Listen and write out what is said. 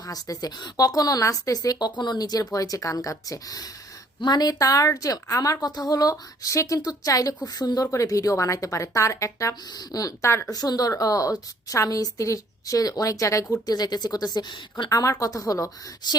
হাসতেছে, কখনো নাচতেছে, কখনো নিজের ভয়েসে গান গাচ্ছে। মানে তার যে, আমার কথা হলো, সে কিন্তু চাইলে খুব সুন্দর করে ভিডিও বানাইতে পারে। তার একটা তার সুন্দর স্বামী স্ত্রীর, সে অনেক জায়গায় ঘুরতে যাইতেছে, করতেছে। এখন আমার কথা হলো, সে